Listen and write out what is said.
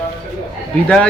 বিদায়।